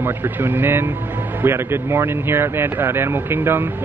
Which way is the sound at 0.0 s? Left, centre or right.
Right.